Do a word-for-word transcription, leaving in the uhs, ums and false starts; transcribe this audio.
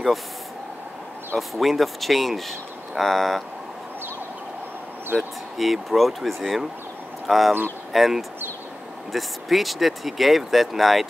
Of, of wind of change uh, that he brought with him. Um, and the speech that he gave that night.